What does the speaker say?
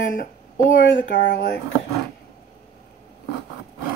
Or the garlic.